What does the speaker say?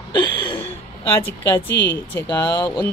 아직까지 제가.